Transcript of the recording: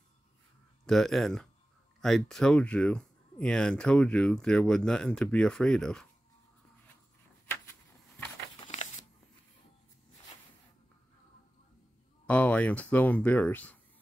The end. I told you and told you there was nothing to be afraid of. Oh, I am so embarrassed.